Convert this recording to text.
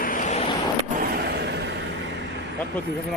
กัดบ่ถืกครับพี่น้อง